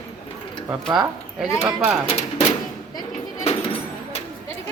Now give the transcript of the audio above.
পাপা, এই যে পাপা।